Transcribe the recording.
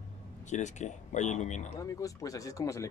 quieres que vaya iluminando. Bueno amigos, pues así es como se le